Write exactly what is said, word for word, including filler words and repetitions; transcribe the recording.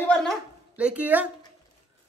പറഞ്ഞ ലൈക്ക് ചെയ്യുക.